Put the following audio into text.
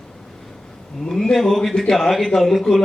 ಮುಂದೆ ಹೋಗಿದ್ದಕ್ಕೆ ಆಗಿದ್ದ ಅನುಕೂಲ.